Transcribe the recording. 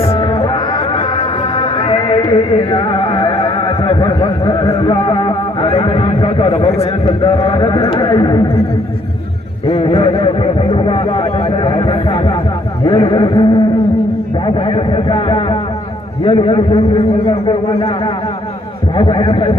Taka da babu 'yan sanda.